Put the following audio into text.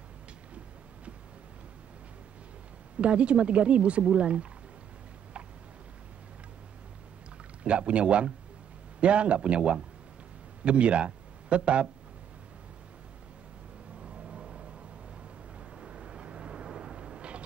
Gaji cuma 3.000 sebulan. Nggak punya uang? Ya nggak punya uang. Gembira? Tetap.